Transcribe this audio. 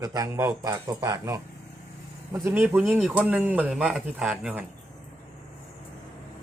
ก็ต่างเว้าปากต่อปากเนาะ มันสิมีผู้หญิงอีกคนหนึ่งบัดนี้มาอธิษฐานอยู่หั่น